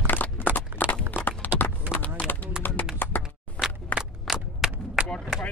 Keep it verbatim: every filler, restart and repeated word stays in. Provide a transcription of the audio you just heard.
Quarter.